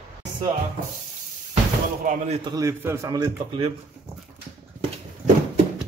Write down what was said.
ساعة مرة أخرى عملية تقليب، ثالث عملية تقليب.